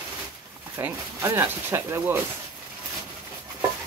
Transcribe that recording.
I think. I didn't actually check there was.